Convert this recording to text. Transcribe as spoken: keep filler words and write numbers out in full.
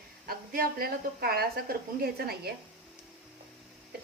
अगदी आपल्याला तो काळा असा करपून घ्यायचा नाहीये. तर.